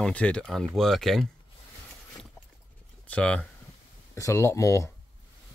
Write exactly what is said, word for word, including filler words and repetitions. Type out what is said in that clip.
Mounted and working. So it's a lot more.